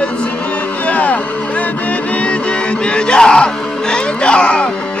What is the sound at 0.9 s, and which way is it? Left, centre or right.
Speech, left.